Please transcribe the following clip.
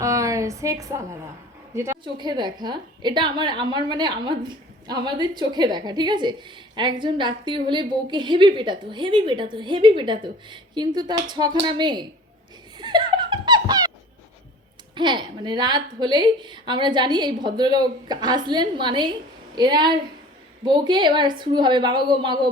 আর sex আলাদা। যেটা চোখে দেখা, এটা আমার আমার মানে আমাদের চোখে দেখা, ঠিক আছে? একজন রাত্রির হলে বউকে হেভি পেটাতো, হেভি পেটাতো, হেভি পেটাতো, কিন্তু তার ছখানা মেয়ে। হ্যাঁ, মানে রাত হলেই আমরা জানি এই ভদ্রলোক আসলেন মানেই এনার বউকে এবার শুরু হবে বাবা গো মা গো।